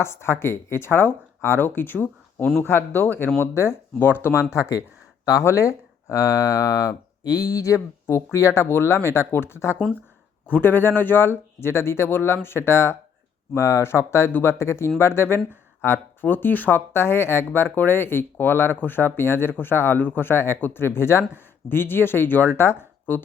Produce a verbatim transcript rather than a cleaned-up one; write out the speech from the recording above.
থাকে। এছাড়াও আরও কিছু অনুখাদ্য এর মধ্যে বর্তমান থাকে। তাহলে এই যে প্রক্রিয়াটা বললাম, এটা করতে থাকুন। ঘুঁটে ভেজানো জল যেটা দিতে বললাম সেটা সপ্তাহে দুবার থেকে তিনবার দেবেন। আর প্রতি সপ্তাহে একবার করে এই কলার খোসা, পেঁয়াজের খোসা, আলুর খোসা একত্রে ভেজান, ভিজিয়ে সেই জলটা প্রতি।